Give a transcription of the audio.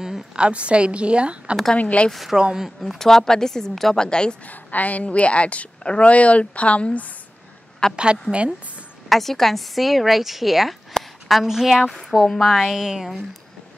Outside here, I'm coming live from Mtwapa. This is Mtwapa, guys, and we're at Royal Palms Apartments. As you can see right here, I'm here for my